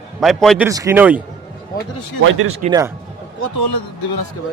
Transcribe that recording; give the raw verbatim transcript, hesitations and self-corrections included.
ভাই পঁয়ত্রিশ কিনে ওই। পঁয়ত্রিশ। পঁয়ত্রিশ কিনা। কত হলে দেবেন আজকে ভাই?